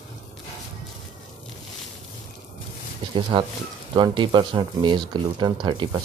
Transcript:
इसके साथ 20% मेज़ ग्लूटेन, 30%